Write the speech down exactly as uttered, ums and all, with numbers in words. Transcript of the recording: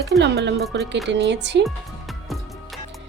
লম্বা লম্বা করে কেটে নিয়েছি।